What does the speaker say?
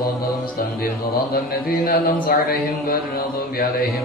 المستقيم صراط الذين أنعمت عليهم غير المغضوب عليهم.